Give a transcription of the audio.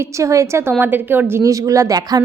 ইচ্ছে হয়েছে তোমাদেরকে ওর জিনিসগুলো দেখানো।